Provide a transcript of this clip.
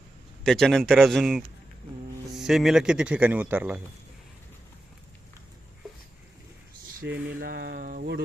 त्याच्यानंतर अजून सेमीला किती ठिकाणी उतरला? सेमीला वडू.